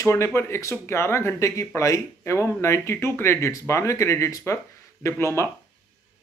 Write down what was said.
छोड़ने पर 111 घंटे की पढ़ाई एवं 92 क्रेडिट्स, 92 क्रेडिट्स पर डिप्लोमा।